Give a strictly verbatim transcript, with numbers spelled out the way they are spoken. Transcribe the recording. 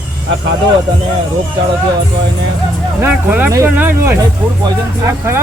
આ ખાધો હોત અને રોગચાળો થયો અથવા એને ના, ખરાબ તો ના જ હોય. ફૂડ પોઈઝન આ ખરાબ.